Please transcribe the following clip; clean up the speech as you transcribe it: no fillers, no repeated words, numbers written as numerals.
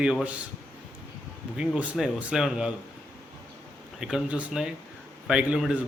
Hours booking వస్తున్నాయి, వస్తలేమని కాదు. ఎక్కడి నుంచి వస్తున్నాయి? 5 కిలోమీటర్స్.